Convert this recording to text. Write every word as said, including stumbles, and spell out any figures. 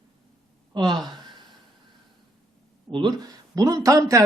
Ah. Olur. Bunun tam tersi.